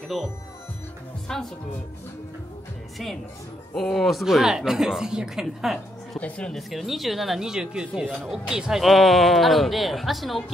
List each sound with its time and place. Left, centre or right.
1.3 s a woman's voice: centre
3.7 s speech: centre
6.1 s speech: centre
6.5 s speech: centre